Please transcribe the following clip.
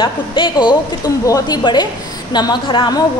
कुत्ते को कि तुम बहुत ही बड़े नमक हराम हो।